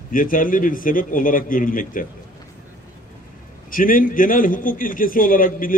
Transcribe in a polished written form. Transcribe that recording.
Yeterli bir sebep olarak görülmekte. Çin'in genel hukuk ilkesi olarak